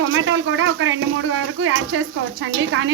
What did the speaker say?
టొమాటోలు కూడా ఒక 2-3 వరకు యాడ్ చేసుకోవచ్చండి. కానీ